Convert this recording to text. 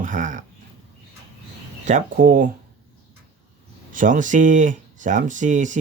5 จับคู่ 24 34